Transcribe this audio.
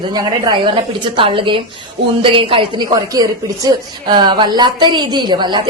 ഞങ്ങളുടെ ഡ്രൈവറിനെ പിടിച്ച് തള്ളുകയും ഉന്തുകയും കഴുത്തിന് കുരക്കേറി പിടിച്ച് വല്ലാത്ത രീതിയിൽ.